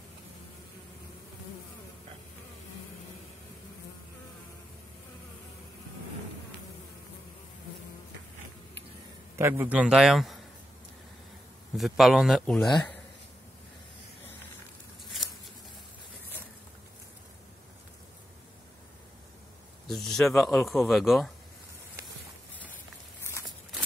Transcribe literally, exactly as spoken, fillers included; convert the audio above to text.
Tak wyglądają wypalone ule. Z drzewa olchowego.